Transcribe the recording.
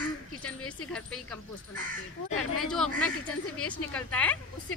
Kitchen waste से घर पे ही कंपोस्ट बनाते हैं। घर में जो अपना किचन से वेस्ट निकलता है उससे।